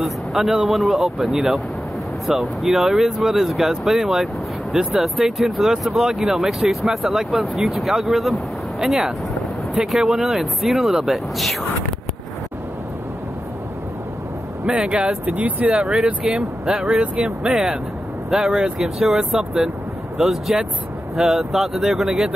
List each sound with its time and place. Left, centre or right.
0.0 s speech: centre
14.8 s speech: centre
15.2 s speech: right
15.7 s speech: centre